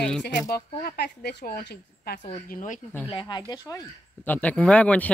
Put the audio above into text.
Esse reboque foi o rapaz que deixou ontem, passou de noite, não quis levar e deixou aí. Tá até com vergonha de.